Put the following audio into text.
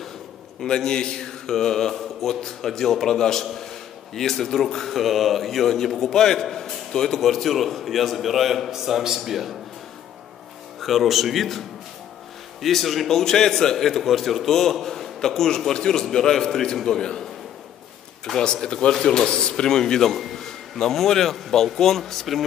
на ней от отдела продаж. Если вдруг ее не покупает, то эту квартиру я забираю сам себе. Хороший вид. Если же не получается эту квартиру, то такую же квартиру забираю в третьем доме. Как раз эта квартира у нас с прямым видом на море, балкон с прямым.